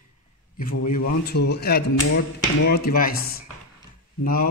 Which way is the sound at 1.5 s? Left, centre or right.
Left.